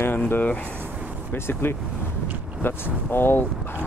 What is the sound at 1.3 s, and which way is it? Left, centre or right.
Speech, left.